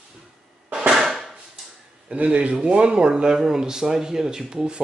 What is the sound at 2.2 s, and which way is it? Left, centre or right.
Speech, right.